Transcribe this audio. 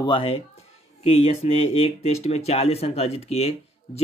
हुआ है कि यश ने एक टेस्ट में 40 अंक अर्जित किए।